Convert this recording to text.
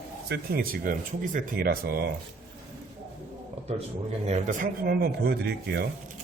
세팅이 지금 초기 세팅이라서 어떨지 모르겠네요. 일단 상품 한번 보여드릴게요.